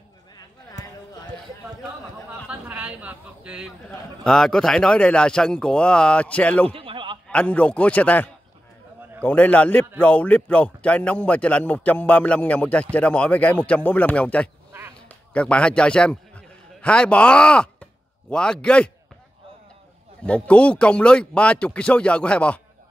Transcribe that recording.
À, có thể nói đây là sân của Xe Lu, anh ruột của xe ta. Còn đây là Lipro, chai nóng và chai lạnh 135.000 một chai, chai đau mỏi với cái 145.000 một chai. Các bạn hãy chờ xem. Hai bò quá ghê. Một cú công lưới 30 cây số giờ của hai bò.